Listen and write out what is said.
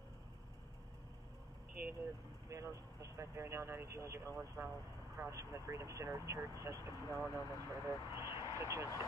Okay, man suspect there now 9200 Owens Miles across from the Freedom Center Church. Suspect now no further. Put you in.